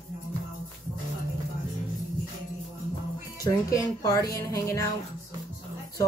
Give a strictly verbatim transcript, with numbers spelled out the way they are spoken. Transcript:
Drinking, partying, hanging out.